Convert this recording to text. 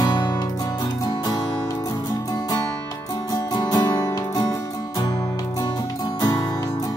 (no speech)